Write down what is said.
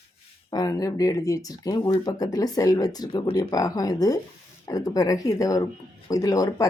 பாருங்கள், இப்படி எழுதி வச்சுருக்கேன். உள் பக்கத்தில் செல் வச்சுருக்கக்கூடிய பாகம் இது. அதுக்கு பிறகு இதில் ஒரு